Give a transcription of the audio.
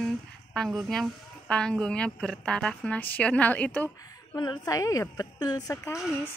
Panggungnya bertaraf nasional itu menurut saya ya betul sekali.